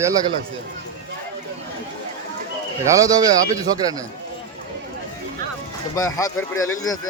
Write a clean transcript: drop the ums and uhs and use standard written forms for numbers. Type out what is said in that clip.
અલગ અલગ છે. હાલો તો હવે આપી દઉં છોકરાને. તો ભાઈ હાથ ફરફરિયા લઈ લીધા છે.